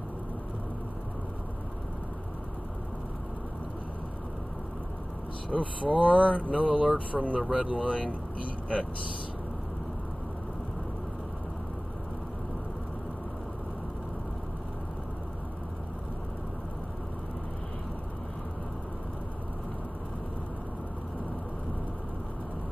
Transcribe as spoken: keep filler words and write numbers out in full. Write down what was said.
So far, no alert from the Redline E X.